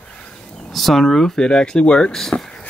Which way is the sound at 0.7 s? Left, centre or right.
Centre.